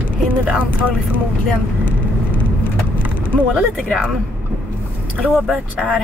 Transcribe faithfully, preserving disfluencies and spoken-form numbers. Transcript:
Hinner vi antagligen förmodligen måla lite grann. Robert är